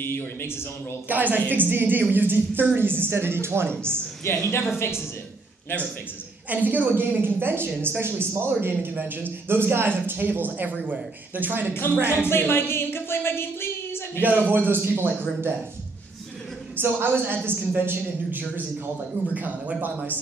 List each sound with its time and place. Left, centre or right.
0.0 s speech: left
1.0 s a man's voice: right
4.2 s a woman's voice: left
6.5 s a man's voice: right
11.7 s speech: left
14.2 s a man's voice: right
16.7 s a man's voice: right